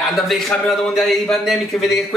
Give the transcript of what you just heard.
Andate a vedere il campionato mondiale di Pandemic e vedete che